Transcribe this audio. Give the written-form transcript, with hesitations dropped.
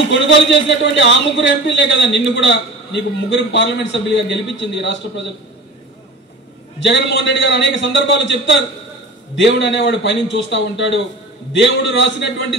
కొనుగోలు చేసినటువంటి ఆ ముగ్గురు ఎంపీలే కదా నిన్ను కూడా నీకు ముగ్గురు పార్లమెంట్ సభ్యులుగా గెలిపించింది ఈ రాష్ట్ర ప్రజలు. జగన్మోహన్ రెడ్డి గారు అనేక సందర్భాలు చెప్తారు, దేవుడు అనేవాడు పైనుంచి చూస్తూ ఉంటాడు, దేవుడు రాసినటువంటి